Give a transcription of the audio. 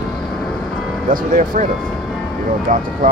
That's what they're afraid of. You know, Dr.